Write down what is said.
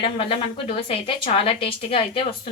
వల్ల మనకు దోశ అయితే చాలా టేస్టీగా అయితే వస్తుంది.